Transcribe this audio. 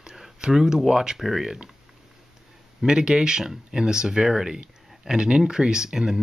Through the watch period, mitigation in the severity and an increase in the